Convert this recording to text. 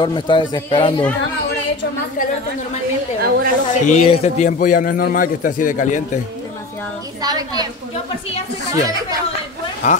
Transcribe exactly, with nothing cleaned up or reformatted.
Me está desesperando. Ahora ha hecho más calor que normalmente. Ahora lo que Sí, este tiempo ya no es normal que esté así de caliente. Demasiado. ¿Y sabe qué? Yo por sí ya estoy Sí. caliente, pero de Ah.